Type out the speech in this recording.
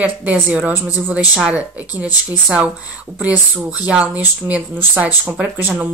Perto de 10 euros, mas eu vou deixar aqui na descrição o preço real neste momento nos sites que comprei, porque eu já não me